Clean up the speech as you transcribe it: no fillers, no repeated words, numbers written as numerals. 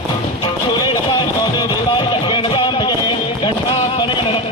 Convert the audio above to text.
శూలేన పాలితో దేవి పాలితేన.